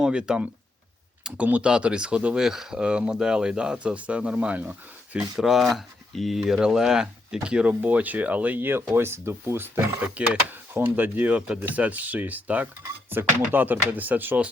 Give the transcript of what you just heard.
Там комутатори з ходових моделей, да, це все нормально. Фільтра і реле, які робочі, але є ось, допустимо, таке Honda Dio 56, так? Це комутатор 56.